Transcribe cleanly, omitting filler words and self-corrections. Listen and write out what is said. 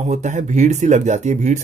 होता है, भीड़ सी लग जाती है, भीड़।